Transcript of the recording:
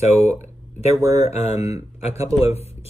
So there were a couple of